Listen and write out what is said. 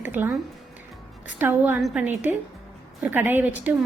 சேர்த்துக்கலாம். Stove on பண்ணிவிட்டு ஒரு கடாயை வச்சுட்டு.